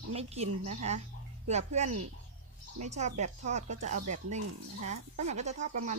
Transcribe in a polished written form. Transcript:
ไม่กินนะคะเผื่อเพื่อน ไม่ชอบแบบทอดก็จะเอาแบบนึ่งนะคะป้าแหม่มก็จะทอดประมาณ